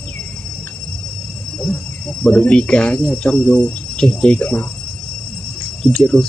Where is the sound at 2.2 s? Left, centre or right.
Centre.